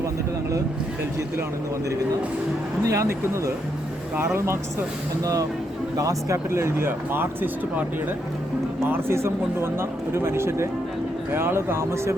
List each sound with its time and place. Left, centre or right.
2.8 s speech: right
5.2 s speech: right